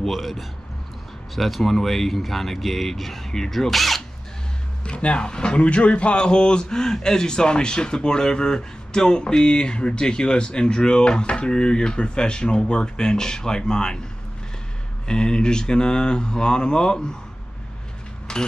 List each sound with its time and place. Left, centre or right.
0.0 s speech: centre
4.8 s speech: left
15.0 s speech: left
18.3 s a sound: centre